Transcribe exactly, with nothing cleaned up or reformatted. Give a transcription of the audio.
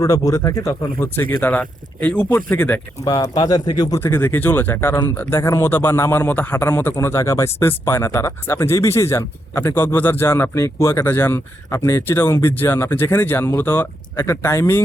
পুরোটা ভরে থাকে, তখন হচ্ছে গিয়ে তারা এই উপর থেকে দেখে বা বাজার থেকে উপর থেকে দেখে চলে যায়, কারণ দেখার মতো বা নামার মতো হাঁটার মতো কোনো জায়গা বা স্পেস পায় না তারা। আপনি যেই বিষয়ে যান, আপনি কক্সবাজার যান, আপনি কুয়াকাটা যান, আপনি চিটাগং বিচ যান, আপনি যেখানেই যান, মূলত একটা টাইমিং।